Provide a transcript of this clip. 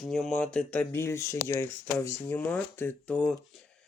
Знімати та більше я їх став знімати, то.